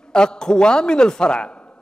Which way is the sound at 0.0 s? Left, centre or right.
Centre.